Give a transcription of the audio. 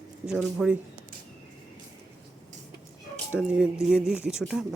জল ভরি দিয়ে দিয়ে দিই কিছুটা।